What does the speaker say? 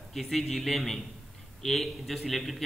किसी जिले में ये जो सिलेक्टेड।